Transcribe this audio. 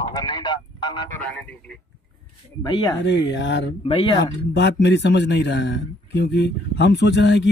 अगर नहीं डालना तो रहने दीजिए। भैया। अरे यार भैया। आप बात मेरी समझ नहीं रहे हैं, क्योंकि हम सोच रहे हैं कि।